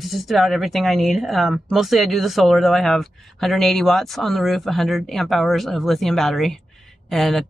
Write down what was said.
It's just about everything I need. Mostly I do the solar though. I have 180 watts on the roof, 100 amp hours of lithium battery, and a